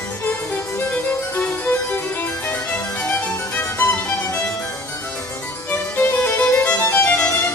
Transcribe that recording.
(no speech)